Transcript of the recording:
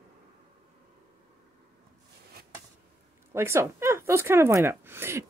Like so. Yeah, those kind of line up.